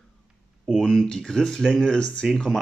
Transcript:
Und die Grifflänge ist 10,8